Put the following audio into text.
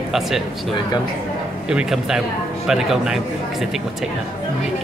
That's it. So here he comes. Here he comes now. Better go now because they think we're taking a mick.